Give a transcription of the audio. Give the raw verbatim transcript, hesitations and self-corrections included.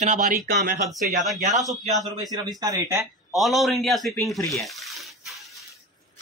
इतना बारीक काम है हद से ज्यादा। ग्यारह सौ पचास रुपए सिर्फ इसका रेट है, all over India shipping free है।